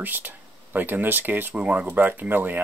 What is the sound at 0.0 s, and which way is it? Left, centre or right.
Speech, right.